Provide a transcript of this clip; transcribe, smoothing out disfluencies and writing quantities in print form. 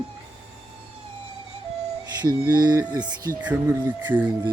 Şimdi eski Kömürlük köyündeyiz.